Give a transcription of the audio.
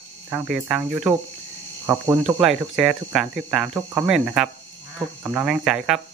ทางเพจทาง YouTube ขอบคุณทุกไลค์ทุกแชร์ทุกการติดตามทุกคอมเมนต์นะครับ ทุกกำลังแรงใจครับ